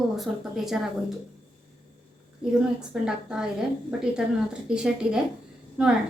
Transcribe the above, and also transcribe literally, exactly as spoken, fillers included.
ಸ್ವಲ್ಪ ಬೇಜಾರಾಗೋಯ್ತು. ಇದೂ ಎಕ್ಸ್ಪೆಂಡ್ ಆಗ್ತಾ ಇದೆ. ಬಟ್ ಈ ಥರ ನನ್ನ ಹತ್ರ ಟಿ ಶರ್ಟ್ ಇದೆ, ನೋಡೋಣ.